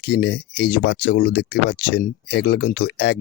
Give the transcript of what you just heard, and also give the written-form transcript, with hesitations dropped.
কিনে। এই যে বাচ্চাগুলো দেখতে পাচ্ছেন, এগুলো কিন্তু এক।